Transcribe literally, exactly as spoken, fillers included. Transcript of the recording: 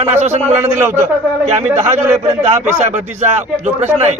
आश्वासन मुलांना दिलं होतं की आम्ही दहा जुलैपर्यंत हा पेसा भरतीचा जो प्रश्न आहे.